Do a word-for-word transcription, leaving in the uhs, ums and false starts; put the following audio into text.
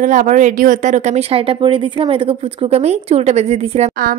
আবারও রেডি হতে, আর ওকে আমি শাড়িটা পরে দিয়েছিলাম, আর এদিকে পুচকুকে আমি চুলটা বেঁধে দিয়েছিলাম।